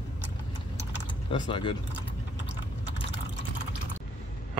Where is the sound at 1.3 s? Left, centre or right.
Centre.